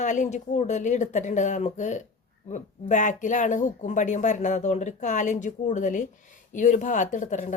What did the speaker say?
4 inch കൂടുതൽ എടുത്തിട്ടുണ്ട്. നമുക്ക് ബാക്കിലാണ് ഹുക്കും പടിയും വരണത്. അതുകൊണ്ടൊരു 1/4 ഇഞ്ച് കൂടുതൽ ഈ ഒരു ഭാഗത്ത് എടുത്തിട്ടുണ്ട്.